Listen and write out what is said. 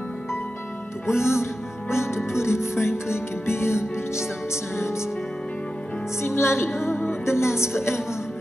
The world, well, to put it frankly, can be a bitch sometimes. Seem like love that lasts forever.